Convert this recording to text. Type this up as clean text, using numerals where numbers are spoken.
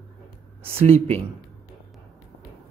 Sleeping.